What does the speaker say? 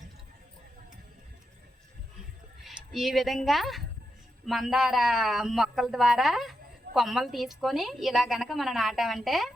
ఈ విధంగా మందార మొక్కల ద్వారా కొమ్మలు తీసుకొని ఇలా గనక మనం నాటామంటే.